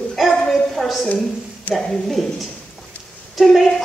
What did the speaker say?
Every person that you meet, to make